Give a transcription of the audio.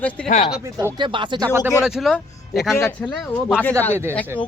হ্যাঁ, ওকে বাসে চাপাতে বলেছিল এখানকার ছেলে, ও বাসে চাপিয়ে দিয়েছে।